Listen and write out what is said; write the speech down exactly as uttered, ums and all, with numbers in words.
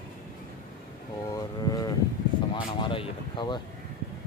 और सामान हमारा ये रखा हुआ है।